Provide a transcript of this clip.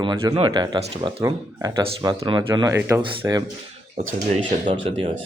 রুমের জন্য এটা attached bathroom. Attached বাথরুমের জন্য এটাও সেম হচ্ছে যে ইসের দরজা দেওয়া হয়েছে।